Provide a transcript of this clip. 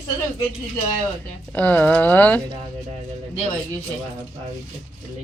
શરૂ કરી દીધો આવ્યો તે. હા. દેવાઈ ગયું છે. આવી.